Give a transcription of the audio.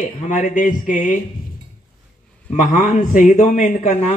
हमारे देश के महान शहीदों में इनका नाम।